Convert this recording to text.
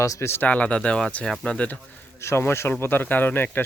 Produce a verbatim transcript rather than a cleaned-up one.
Blouse পিসটা আলাদা দেওয়া আছে। আপনাদের সময় স্বল্পতার কারণে একটা।